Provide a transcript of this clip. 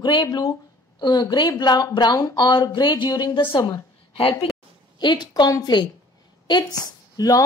Gray, blue, gray, brown or gray during the summer, helping it camouflage. Its long.